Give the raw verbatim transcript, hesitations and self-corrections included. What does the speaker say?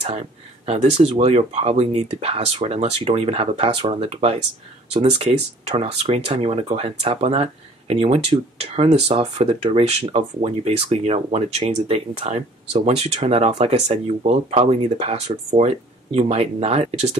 Time. Now this is where you'll probably need the password unless you don't even have a password on the device. So in this case, turn off screen time. You wanna go ahead and tap on that, and you want to turn this off for the duration of when you basically, you know, want to change the date and time. So once you turn that off, like I said, you will probably need the password for it. You might not. It just